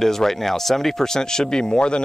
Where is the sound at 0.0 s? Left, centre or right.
Centre.